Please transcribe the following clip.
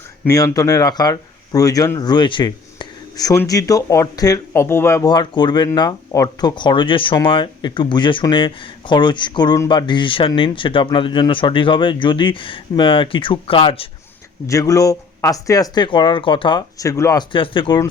নিয়ন্ত্রণে রাখার প্রয়োজন রয়েছে। সঞ্চিত অর্থের অপব্যবহার করবেন না। অর্থ খরচের সময় একটু বুঝে শুনে খরচ করুন বা ডিসিশান নিন, সেটা আপনাদের জন্য সঠিক হবে। যদি কিছু কাজ যেগুলো আস্তে আস্তে করার কথা সেগুলো আস্তে আস্তে করুন।